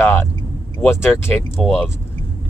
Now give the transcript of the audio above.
What they're capable of.